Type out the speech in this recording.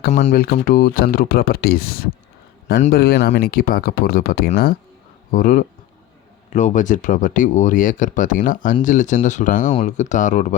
வணக்கம் and welcome to Chandru Properties. நண்பர்களே, நாம் இன்றைக்கி பார்க்க போகிறது பார்த்திங்கன்னா ஒரு low budget property. ஒரு ஏக்கர் பார்த்திங்கன்னா 5 லட்சம் தான் சொல்கிறாங்க. உங்களுக்கு தார் ரோடு.